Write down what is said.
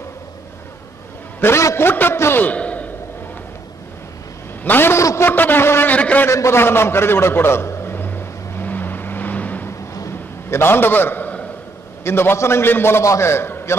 பெரிய கூட்டத்தில் நான் ஒரு கூட்டமாகவே இருக்கிறேன் என்பதாக நாம் கருதிவிடக்கூடாது. என் ஆண்டவர் இந்த வசனங்களின் மூலமாக.